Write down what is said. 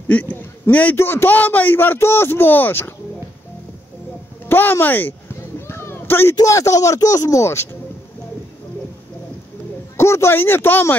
Ne, Tomai, į vartus mušk! Tomai! Į tuos tau vartus mušt! Kur tu eini, Tomai?